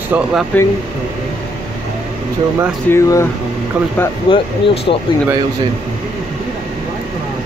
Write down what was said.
Stop wrapping till Matthew comes back to work and he'll start bringing the rails in.